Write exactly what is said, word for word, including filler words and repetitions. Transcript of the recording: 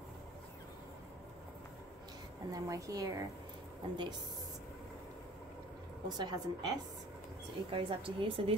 And then we're here, and this also has an S, so it goes up to here. So this